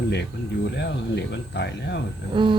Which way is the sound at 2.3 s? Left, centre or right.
Right.